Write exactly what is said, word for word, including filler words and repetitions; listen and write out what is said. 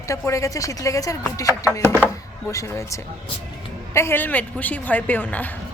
একটা পড়ে গেছে, শীত লেগেছে, আর গুটি সুটি মেরে বসে রয়েছে। একটা হেলমেট, পুষি ভয় পেও না।